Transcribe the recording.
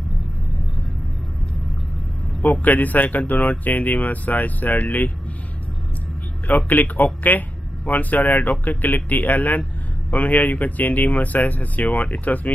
Okay, this icon do not change the image size, sadly. Click OK. Once you are at OK, click the LN. From here you can change the image size as you want. It was me.